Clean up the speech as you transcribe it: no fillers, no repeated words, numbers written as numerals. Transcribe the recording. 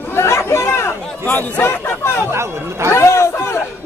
لا اعتراف، لا تفاوض، لا صلح.